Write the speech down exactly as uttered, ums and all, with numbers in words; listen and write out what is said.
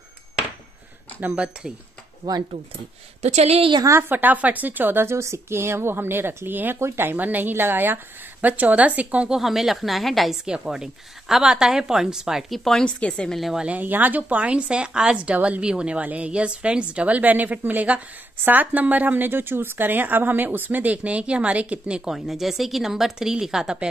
Number three, one two three. तो चलिए यहाँ फटाफट से चौदह जो सिक्के हैं वो हमने रख लिए हैं, कोई टाइमर नहीं लगाया, बस चौदह सिक्कों को हमें रखना है डाइस के अकॉर्डिंग। अब आता है पॉइंट्स पार्ट की, पॉइंट्स कैसे मिलने वाले हैं। यहाँ जो पॉइंट्स हैं आज डबल भी होने वाले हैं। Yes friends, double benefit मिलेगा। सात नंबर हमने जो चूज करे हैं, अब हमें उसमें देखने हैं कि हमारे कितने कॉइन है। जैसे कि नंबर थ्री लिखा था पहले।